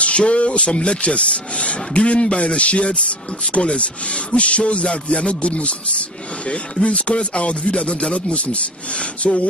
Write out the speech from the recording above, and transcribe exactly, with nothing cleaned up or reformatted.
Show some lectures given by the Shiite scholars, which shows that they are not good Muslims. Okay. Even scholars are of the view that they are not Muslims. So.